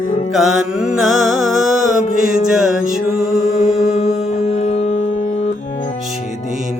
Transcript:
কান্না ভেজা সুর। সেদিন।